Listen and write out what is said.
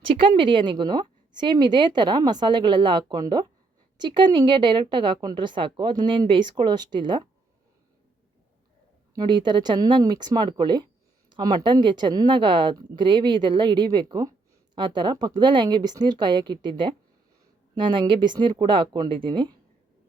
Chicken ಬಿರಿಯಾನಿಗೂ same ಇದೇ ಥರ ಮಸಾಲೆಗಳೆಲ್ಲ ಹಾಕ್ಕೊಂಡು ಚಿಕನ್ ಹಿಂಗೆ ಡೈರೆಕ್ಟಾಗಿ ಹಾಕ್ಕೊಂಡ್ರೆ ಸಾಕು, ಅದನ್ನೇನು ಬೇಯಿಸ್ಕೊಳ್ಳೋ ಅಷ್ಟಿಲ್ಲ. ನೋಡಿ, ಈ ಥರ ಚೆನ್ನಾಗಿ ಮಿಕ್ಸ್ ಮಾಡ್ಕೊಳ್ಳಿ. ಆ ಮಟನ್ಗೆ ಚೆನ್ನಾಗಿ ಆ ಗ್ರೇವಿ ಇದೆಲ್ಲ ಹಿಡಿಬೇಕು ಆ ಥರ. ಪಕ್ಕದಲ್ಲಿ ಹಂಗೆ ಬಿಸಿನೀರು ಕಾಯೋಕೆ ಇಟ್ಟಿದ್ದೆ ನಾನು, ಹಂಗೆ ಬಿಸಿನೀರು ಕೂಡ ಹಾಕ್ಕೊಂಡಿದ್ದೀನಿ.